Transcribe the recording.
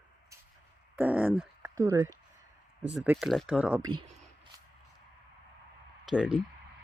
Ten, który zwykle to robi. Czyli.